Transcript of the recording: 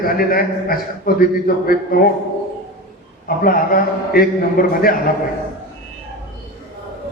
झालेला आहे. अशा पद्धतीचा प्रयत्न होऊन आपला आगार एक नंबरमध्ये आला पाहिजे.